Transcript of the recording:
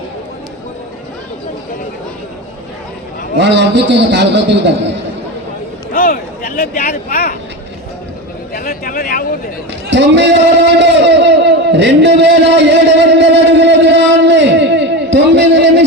వాడు పంపించాక తాళపత్రి. 9వ రౌండ్ 2700 అడుగుల దూరాన్ని 9 నిమిషాలు.